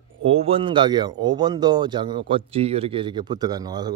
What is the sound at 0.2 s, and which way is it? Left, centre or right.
A man's voice, right.